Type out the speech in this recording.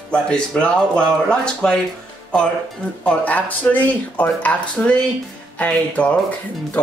Rapis brown or light gray are actually a dark.